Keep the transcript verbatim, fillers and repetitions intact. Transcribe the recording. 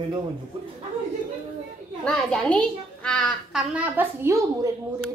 Nah, jadi uh, karena bas liu murid-murid.